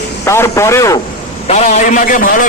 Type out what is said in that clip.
তারপরেও তারা আইমাকে ভালো।